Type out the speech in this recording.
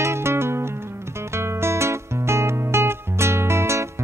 (no speech)